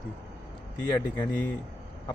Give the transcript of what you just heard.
ती या ठिकाणी.